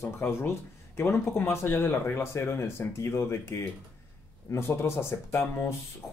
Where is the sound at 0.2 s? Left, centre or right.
Left.